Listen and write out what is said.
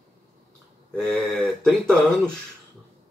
30 anos.